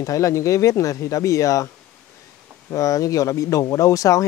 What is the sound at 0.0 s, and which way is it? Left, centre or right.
Speech, left.